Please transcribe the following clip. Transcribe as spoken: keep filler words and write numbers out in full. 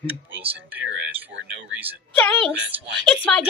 Wilson Perez for no reason. Thanks. That's why It's my